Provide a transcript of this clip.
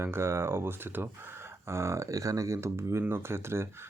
Bank অবস্থিত। এখানে কিন্তু বিভিন্ন ক্ষেত্রে।